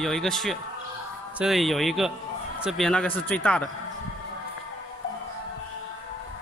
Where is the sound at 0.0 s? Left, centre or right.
Centre.